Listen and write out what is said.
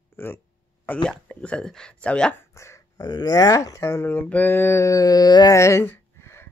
Yeah, so yeah. Yeah, turning a bird.